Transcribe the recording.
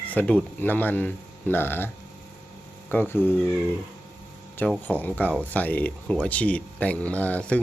สะดุดน้ำมันหนา ก็คือ เจ้าของเก่าใส่หัวฉีดแต่งมาซึ่ง